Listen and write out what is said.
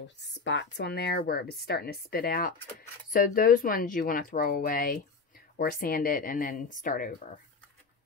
Spots on there where it was starting to spit out. So those ones you want to throw away or sand it and then start over.